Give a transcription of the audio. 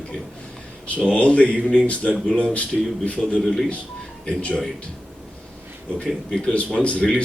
So all the evenings that belongs to you before the release, enjoy it. Okay? Because once release.